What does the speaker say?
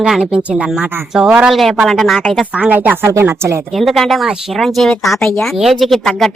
గా అనిపించింది అనమాట. సో ఓవరాల్ గా చెప్పాలంటే నాకైతే సాంగ్ అయితే అసలుకే నచ్చలేదు. ఎందుకంటే మన చిరంజీవి తాతయ్య ఏజ్ కి తగ్గట్టు.